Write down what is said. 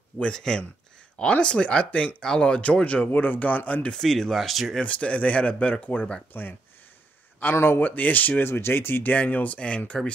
with him. Honestly, I think Georgia would have gone undefeated last year if they had a better quarterback plan. I don't know what the issue is with JT Daniels and Kirby.